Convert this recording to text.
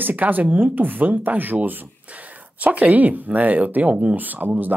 Nesse caso é muito vantajoso. Só que aí, né, eu tenho alguns alunos da